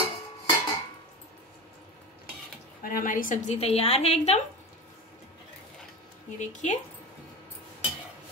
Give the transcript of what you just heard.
और हमारी सब्जी तैयार है एकदम। ये देखिए।